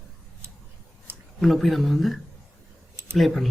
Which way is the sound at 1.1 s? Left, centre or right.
Right.